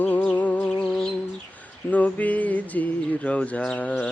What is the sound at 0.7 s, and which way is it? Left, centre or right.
Music, left.